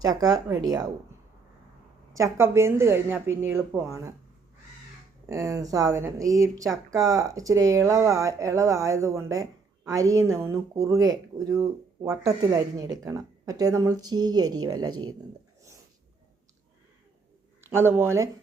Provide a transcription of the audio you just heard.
ചക്ക റെഡിയാവും. ചക്ക വെന്ത് കഴിഞ്ഞാൽ പിന്നെ എളുപ്പമാണ് സാധനം. ഈ ചക്ക ഇച്ചിരി ഇളതായതുകൊണ്ട് അരിയുന്ന ഒന്ന് കുറുകെ ഒരു വട്ടത്തിൽ അരിഞ്ഞെടുക്കണം. മറ്റേ നമ്മൾ ചീകി അരിയുകയല്ല ചെയ്യുന്നത്. അതുപോലെ.